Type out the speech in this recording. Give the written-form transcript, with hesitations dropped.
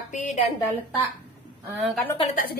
Api dan dah letak. Kak Noh akan letak sedikit.